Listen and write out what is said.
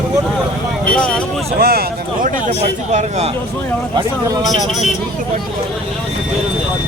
நோட்டீஸை படிச்சு பாருங்க. படிச்சு.